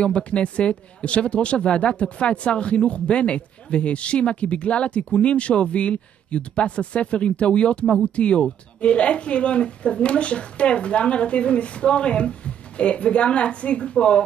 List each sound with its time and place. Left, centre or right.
0.0 s speech: left